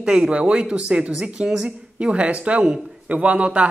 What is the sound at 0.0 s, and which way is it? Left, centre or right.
Speech, centre.